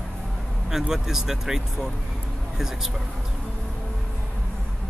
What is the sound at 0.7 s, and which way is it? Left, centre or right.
Speech, centre.